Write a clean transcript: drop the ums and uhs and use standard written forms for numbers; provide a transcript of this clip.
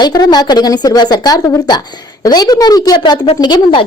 ರೈತರನ್ನ ಕಡೆಗಣಿಸಿರುವ ಸರ್ಕಾರದ ವಿರುದ್ಧ ವಿಭಿನ್ನ ರೀತಿಯ ಪ್ರತಿಭಟನೆಗೆ ಮುಂದಾಗಿದ್ದಾರೆ.